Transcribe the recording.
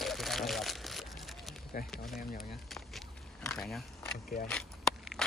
Thì gặp. Ok, cảm ơn em nhiều nha. Khỏe nha. Ok anh.